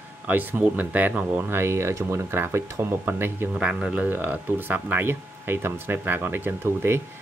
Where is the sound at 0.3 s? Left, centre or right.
Right.